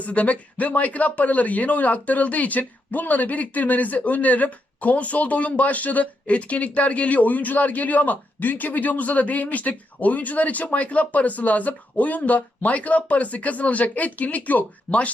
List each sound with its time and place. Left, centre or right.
0.0 s speech: left